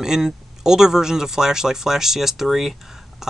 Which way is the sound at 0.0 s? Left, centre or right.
Centre.